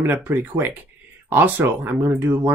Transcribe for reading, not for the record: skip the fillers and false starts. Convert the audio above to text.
Coming up pretty quick. Also, I'm going to do one.